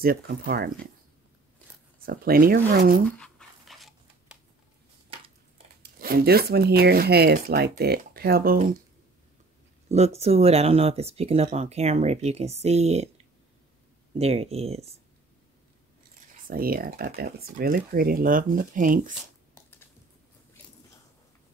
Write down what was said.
Zip compartment. So plenty of room. And this one here has like that pebble look to it. I don't know if it's picking up on camera, if you can see it. There it is. So yeah, I thought that was really pretty. Loving the pinks.